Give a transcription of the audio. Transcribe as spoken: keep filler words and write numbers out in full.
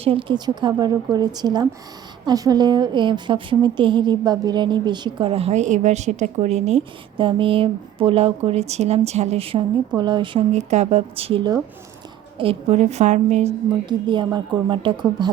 কিছু খাবারও করেছিলাম। আসলে সবসময় তেহেরি বা বিরিয়ানি বেশি করা হয়, এবার সেটা করিনি। তো আমি পোলাও করেছিলাম ঝালের সঙ্গে, পোলাওয়ের সঙ্গে কাবাব ছিল। এরপরে ফার্মের মুরগি দিয়ে আমার কোরমাটা খুব ভালো।